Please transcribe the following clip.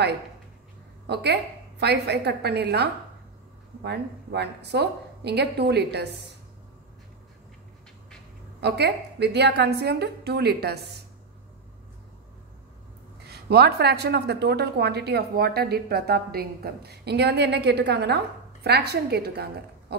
5. Okay, 5 5 cut பண்ணிடலாம். 1 1. So இங்கே 2 liters. Okay, Vidya consumed 2 liters. What fraction of the total quantity of water did Pratap drink? இங்கே வந்து என்ன கேட்டிருக்காங்கன்னா fraction கேட்டிருக்காங்க.